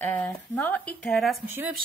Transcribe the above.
No i teraz musimy